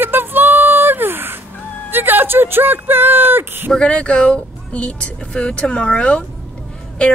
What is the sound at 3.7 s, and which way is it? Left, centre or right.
Speech, left.